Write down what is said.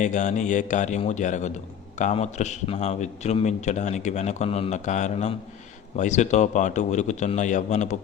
గాని ఏ కార్యమూ జరగదు. కామతృష్ణ విజృంభించడానికి వెనుకనున్న కారణం వయసుతో పాటు ఉరుకుతున్న యవ్వనపు.